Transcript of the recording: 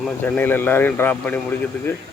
இன்னும் சென்னையில் எல்லாரையும் ட்ராப் பண்ணி முடிக்கிறதுக்கு.